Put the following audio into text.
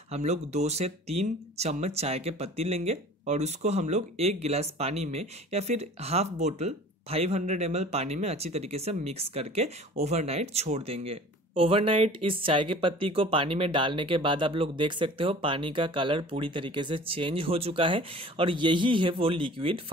हम लोग 2 से 3 चम्मच चाय के पत्ती लेंगे और उसको हम लोग एक गिलास पानी में या फिर हाफ बोतल 500 ml पानी में अच्छी तरीके से मिक्स करके ओवरनाइट छोड़ देंगे। ओवरनाइट इस चाय की पत्ती को पानी में डालने के बाद आप लोग देख सकते हो पानी का कलर पूरी तरीके से चेंज हो चुका है और यही है वो लिक्विड।